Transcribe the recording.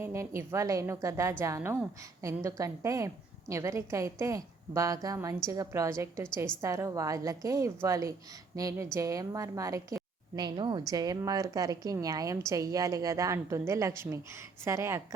నేను ఇవ్వలేను కదా జాను, ఎందుకంటే ఎవరికైతే బాగా మంచిగా ప్రాజెక్టు చేస్తారో వాళ్ళకే ఇవ్వాలి. నేను జేఎంఆర్ గారికి న్యాయం చెయ్యాలి కదా అంటుంది లక్ష్మి. సరే అక్క.